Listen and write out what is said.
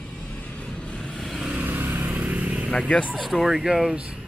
And I guess the story goes,